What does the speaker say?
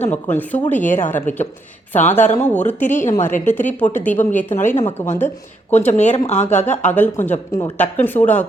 நமக்கு கொஞ்சம் சூடு ஏற ஆரம்பிக்கும். சாதாரணமாக ஒரு திரி நம்ம 2 திரி போட்டு தீபம் ஏற்றினாலே நமக்கு வந்து கொஞ்சம் நேரம் ஆக ஆக அகல் கொஞ்சம் டக்குன்னு சூடாகும்.